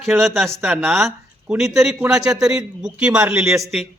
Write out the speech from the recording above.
खेळत असताना कुणीतरी कुणाच्या तरी बुक्की मारलेली असते.